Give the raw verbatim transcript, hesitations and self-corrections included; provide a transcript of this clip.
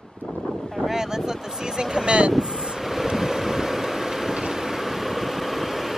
All right, let's let the season commence.